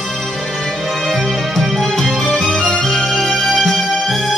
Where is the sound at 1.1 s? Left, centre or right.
Centre.